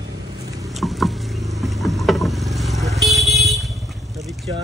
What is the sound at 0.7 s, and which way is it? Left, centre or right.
Boat, centre.